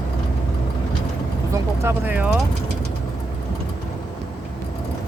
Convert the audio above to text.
두 손 꼭 잡으세요.